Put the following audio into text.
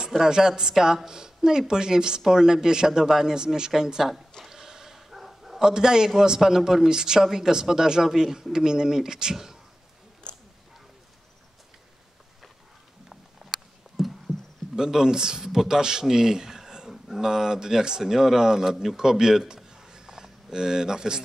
Strażacka, no i później wspólne biesiadowanie z mieszkańcami. Oddaję głos panu burmistrzowi, gospodarzowi gminy Milicz. Będąc w Potaszni na Dniach Seniora, na Dniu Kobiet, na festiwalu.